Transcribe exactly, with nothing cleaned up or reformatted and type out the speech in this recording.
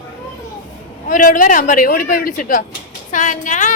അവരോട് വരാൻ പറയും, ഓടിപ്പോയി വിളിച്ചിട്ട് വാ. സന.